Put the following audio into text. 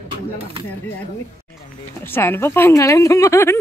ഷാനിപ്പോ പെങ്ങളെയൊന്നും.